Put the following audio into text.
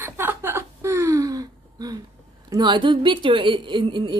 No, I don't beat you in.